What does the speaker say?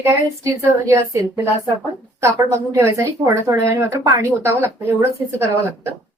काय स्टीलचं हे असेल त्याला असं आपण कापड बांधून ठेवायचं आणि थोड्या थोड्या वेळाने मात्र पाणी ओतावं लागतं, एवढंच ह्याचं करावं लागतं.